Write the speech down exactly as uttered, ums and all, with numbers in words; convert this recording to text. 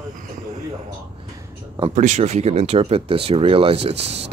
I'm pretty sure if you can interpret this, you realize it's.